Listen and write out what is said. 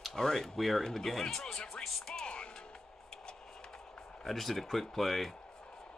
Alright, we are in the game. I just did a quick play.